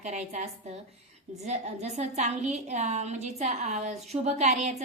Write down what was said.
करायचं असतं. जसं चांगली म्हणजे शुभ कार्याचं.